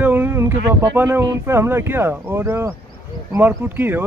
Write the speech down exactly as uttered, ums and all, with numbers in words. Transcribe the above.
उन, उनके पापा ने उन पर हमला किया और मारकूट की।